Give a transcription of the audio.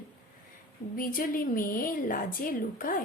বিজলি মেয়ে লাজে লুকায়।